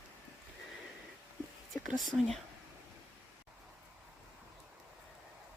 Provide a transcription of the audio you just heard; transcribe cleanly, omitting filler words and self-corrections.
Дивіться, красуня.